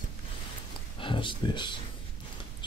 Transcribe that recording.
Has this.